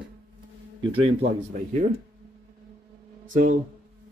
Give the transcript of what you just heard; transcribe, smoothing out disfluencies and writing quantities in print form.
Your drain plug is right here. So.